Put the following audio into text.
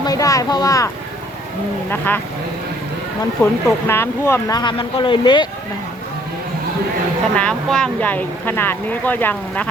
ไม่ได้เพราะว่า นี่นะคะ มันฝนตกน้ำท่วมนะคะ มันก็เลยเละนะคะ สนามกว้างใหญ่ขนาดนี้ก็ยังนะคะ